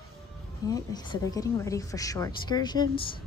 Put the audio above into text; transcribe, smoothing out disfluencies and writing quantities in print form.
Yeah, like I said, they're getting ready for shore excursions.